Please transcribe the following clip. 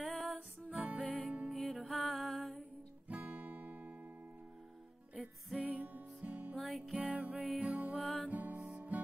There's nothing here to hide. It seems like everyone's.